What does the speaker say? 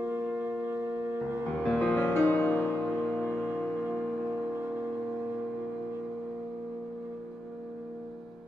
(no speech)